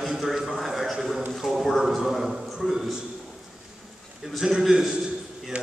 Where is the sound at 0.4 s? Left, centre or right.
Centre.